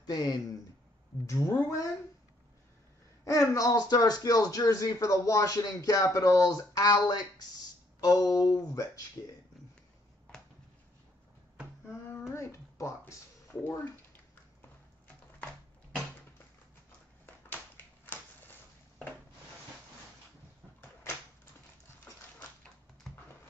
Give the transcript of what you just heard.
Jonathan Drouin. And an All-Star Skills jersey for the Washington Capitals, Alex Ovechkin. All right, box 4.